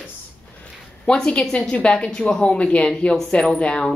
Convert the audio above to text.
Once he gets back into a home again, he'll settle down.